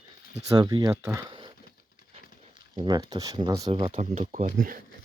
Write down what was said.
Zawija ta, nie wiem, jak to się nazywa tam dokładnie.